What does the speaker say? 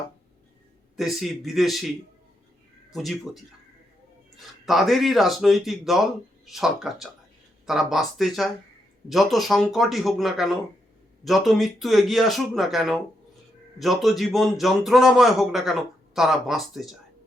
দেশি বিদেশি পুঁজিপতিরা। তাদেরই রাজনৈতিক দল সরকার চালায়। তারা বাঁচতে চায়, যত সংকটই হোক না কেন, যত মৃত্যু এগিয়ে আসুক না কেন, যত জীবন যন্ত্রণাময় হোক না কেন, তারা বাঁচতে চায়।